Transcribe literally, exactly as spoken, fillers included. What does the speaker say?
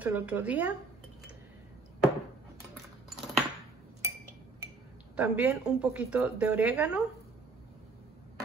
El otro día. También un poquito de orégano.